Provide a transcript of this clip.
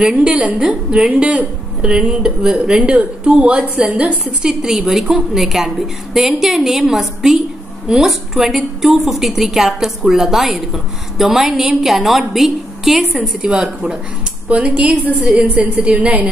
ரெண்டுலேருந்து ரெண்டு ரெண்டு ரெண்டு டூ வேர்ட்ஸ்லேருந்து 63 வரைக்கும் can be. The entire name must be most 2253 கேரக்டர்ஸ்குள்ளே தான் இருக்கணும். Domain name cannot be case சென்சிட்டிவாக இருக்கக்கூடாது. இப்போ வந்து கேஸ் சென்சிட்டிவ்னா என்ன?